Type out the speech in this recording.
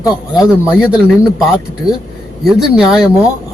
அதாவது மையத்தில் நின்று பார்த்துட்டு எது நியாயமோ.